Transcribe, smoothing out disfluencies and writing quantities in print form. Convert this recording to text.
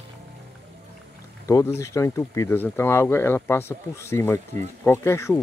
Todas estão entupidas, então a água ela passa por cima aqui. Qualquer chuva.